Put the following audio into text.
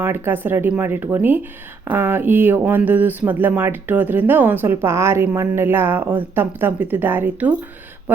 ಮಾಡಿ ಕಾಸು ರೆಡಿ ಮಾಡಿ ಇಟ್ಕೊಂಡು ಈ ಒಂದು ದಿವ್ಸ ಮೊದಲು ಮಾಡಿಟ್ಟೋದ್ರಿಂದ ಒಂದು ಸ್ವಲ್ಪ ಆರಿ ಮಣ್ಣೆಲ್ಲ ತಂಪು ತಂಪಿದ್ದು ಆರಿತು.